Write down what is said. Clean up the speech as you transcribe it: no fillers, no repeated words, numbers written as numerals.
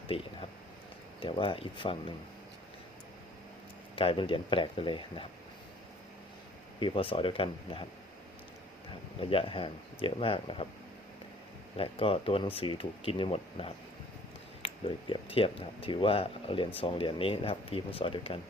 ตินะครับ แต่ว่าอีกฝั่งหนึ่ง กลายเป็นเหรียญแปลกไปเลยนะครับ ปีพศเดียวกันนะครับ ระยะห่างเยอะมากนะครับ และก็ตัวหนังสือถูกกินไปหมดนะครับ โดยเปรียบเทียบนะครับ ถือว่าเหรียญสองเหรียญนี้นะครับ ปีพศเดียวกัน